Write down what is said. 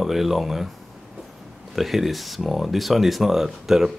Not very long. The head is small. This one is not a